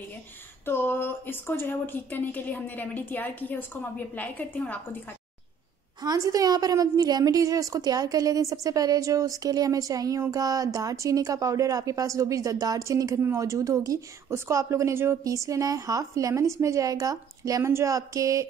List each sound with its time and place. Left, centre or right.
0.7 s speech: left
6.0 s a woman's voice: right